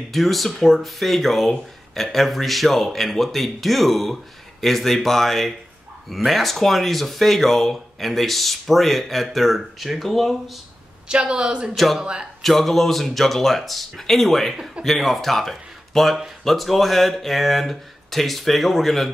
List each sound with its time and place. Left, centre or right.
0.1 s speech: centre
11.1 s speech: centre
11.7 s speech: centre
12.0 s speech: centre
12.4 s speech: centre